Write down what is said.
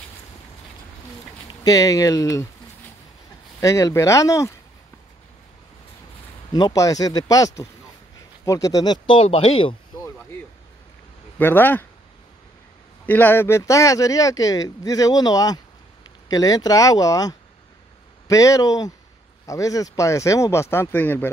Que en el verano no padeces de pasto, porque tenés todo el bajío. Todo el bajío. ¿Verdad? Y la desventaja sería que, dice uno, ¿va?, que le entra agua, ¿va? Pero a veces padecemos bastante en el verano.